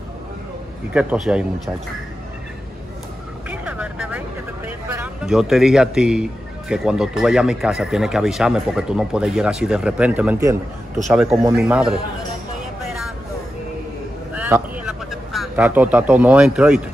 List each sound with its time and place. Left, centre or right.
0.9 s a man's voice: centre
3.4 s vehicle: centre
4.6 s a man's voice: centre
14.3 s vehicle: centre
15.3 s a man's voice: centre